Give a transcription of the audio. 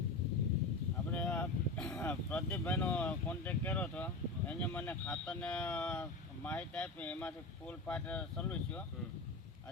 આપણે આ પ્રદીપભાઈનો કોન્ટેક કર્યો હતો, એને મને ખાતરને માહિતી આપી, એમાંથી ફૂલ ફાટ સલુસ્યો.